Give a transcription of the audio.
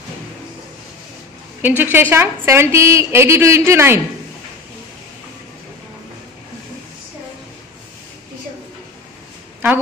Kinchuk Shashank, 70 82 into 9.